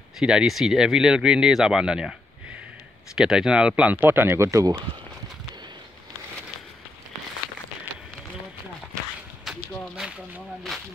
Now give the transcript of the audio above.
See that the seed, every little green day is abandoned here. Scatter it in a little plant pot and you're good to go.